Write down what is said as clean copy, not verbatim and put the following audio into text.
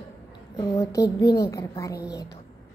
Rotate भी नहीं कर पा रही है तो।